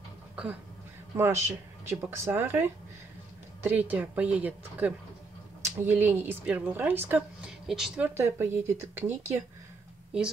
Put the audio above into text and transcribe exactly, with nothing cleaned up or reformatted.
К Маше Чебоксары. Третья поедет к Елене из Первоуральска. И четвертая поедет к Нике из